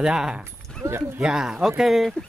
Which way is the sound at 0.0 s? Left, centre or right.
Centre.